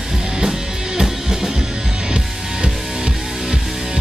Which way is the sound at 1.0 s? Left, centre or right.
Centre.